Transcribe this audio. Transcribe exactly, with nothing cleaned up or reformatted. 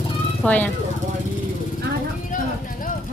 พอยัง อ้าว